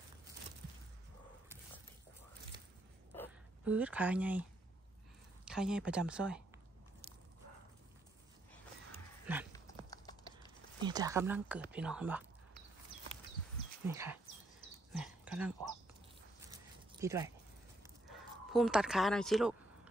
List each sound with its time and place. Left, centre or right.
3.2 s a sound: centre
5.4 s speech: centre
8.9 s dog: centre
9.5 s a sound: centre
10.8 s speech: centre
13.8 s speech: centre
14.9 s dog: centre
16.4 s zipper: centre
18.5 s speech: centre